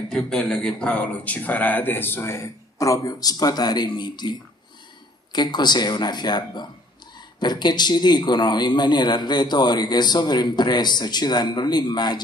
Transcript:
Più bella che Paolo ci farà adesso è proprio sfatare i miti. Che cos'è una fiaba? Perché ci dicono in maniera retorica e sovrimpressa, ci danno l'immagine.